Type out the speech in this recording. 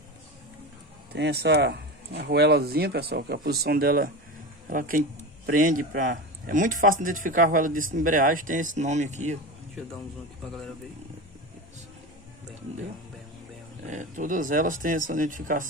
Tem essa arruelazinha, pessoal, que a posição dela, ela quem prende pra... É muito fácil identificar a arruela desse embreagem, tem esse nome aqui, ó. Deixa eu dar um zoom aqui pra galera ver. Entendeu? É, todas elas têm essa identificação.